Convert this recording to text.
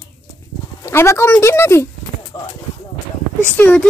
አይበቃውም እንዴ እናቴ? እስቲ።